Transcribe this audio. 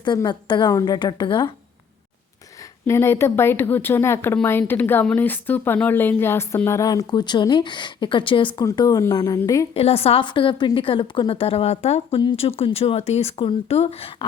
మెత్తగా ఉండేటట్టుగా. నేనైతే బయట కూర్చొని అక్కడ మా ఇంటిని గమనిస్తూ పనోళ్ళు ఏం చేస్తున్నారా అని కూర్చొని ఇక్కడ చేసుకుంటూ ఉన్నానండి. ఇలా సాఫ్ట్గా పిండి కలుపుకున్న తర్వాత కొంచెం కొంచెం తీసుకుంటూ.